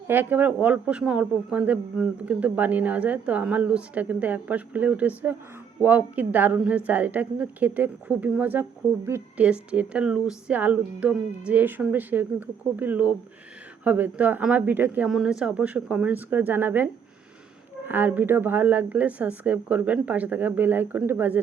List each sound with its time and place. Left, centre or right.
0.1 s speech: centre